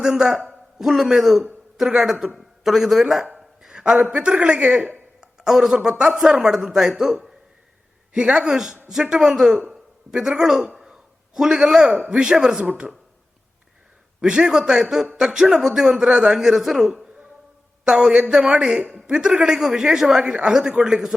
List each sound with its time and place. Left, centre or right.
0.0 s a man's voice: centre
2.3 s a man's voice: centre
3.3 s a sound: centre
4.1 s a woman's voice: right
10.8 s a sound: centre
12.0 s speech: centre
14.2 s speech: centre